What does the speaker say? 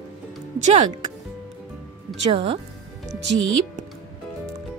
Jug. J, jeep.